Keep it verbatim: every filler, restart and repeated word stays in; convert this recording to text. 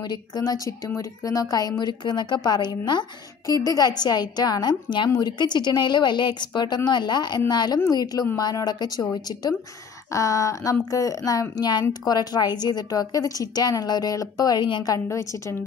മുരുക്കെന്നോ ചുറ്റുമുരുക്കെന്നോ കൈമുരുക്കെന്നൊക്കെ പറയുന്ന കിടുകാച്ചി ഐറ്റമാണ്. ഞാൻ മുരുക്ക് ചിറ്റണയിൽ വലിയ എക്സ്പേർട്ടൊന്നുമല്ല, എന്നാലും വീട്ടിൽ ഉമ്മാനോടൊക്കെ ചോദിച്ചിട്ടും നമുക്ക് ഞാൻ കുറേ ട്രൈ ചെയ്തിട്ടുമൊക്കെ ഇത് ചിറ്റാനുള്ള ഒരു എളുപ്പ വഴി ഞാൻ കണ്ടുവച്ചിട്ടുണ്ട്.